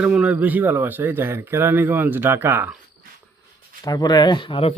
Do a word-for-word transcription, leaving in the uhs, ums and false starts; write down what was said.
মনে হয় বেশি ভালোবাসে। এই দেখেন কেরানীগঞ্জ, ঢাকা। তারপরে আরো।